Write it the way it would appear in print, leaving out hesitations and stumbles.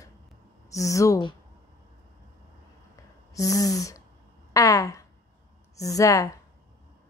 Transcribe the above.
Zu. Z, A, Z.